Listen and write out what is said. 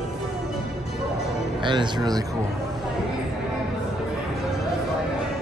That is really cool.